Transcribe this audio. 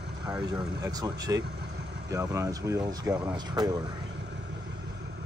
Tires are in excellent shape. Galvanized wheels, galvanized trailer.